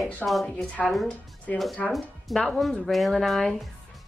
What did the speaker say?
Make sure that you're tanned, so you look tanned. That one's really nice.